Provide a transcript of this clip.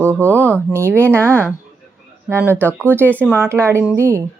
ఓహో, నీవేనా నన్ను తక్కువ చేసి మాట్లాడింది?